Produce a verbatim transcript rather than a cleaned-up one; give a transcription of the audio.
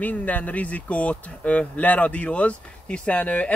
Minden rizikót ö, leradíroz, hiszen ö,